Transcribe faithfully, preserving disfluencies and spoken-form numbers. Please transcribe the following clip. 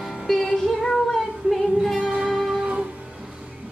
Be here with me now.